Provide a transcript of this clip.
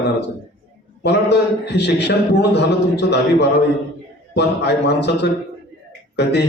लागणारच आहे. मला वाटतं हे शिक्षण पूर्ण झालं तुमचं 10वी 12वी, पण माणसाचं कधी.